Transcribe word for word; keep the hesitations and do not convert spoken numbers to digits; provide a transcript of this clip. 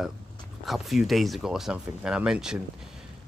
A couple few days ago or something, and I mentioned.